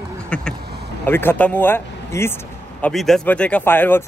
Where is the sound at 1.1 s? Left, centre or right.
Centre.